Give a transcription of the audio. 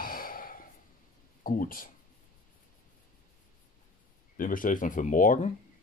Gut. Den bestelle ich dann für morgen.